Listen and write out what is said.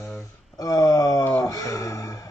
Oh. 7.